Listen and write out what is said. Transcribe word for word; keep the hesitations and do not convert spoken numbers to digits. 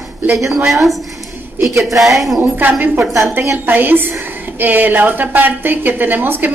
Leyes nuevas y que traen un cambio importante en el país. Eh, la otra parte que tenemos que